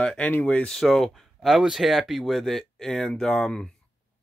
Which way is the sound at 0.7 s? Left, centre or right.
Centre.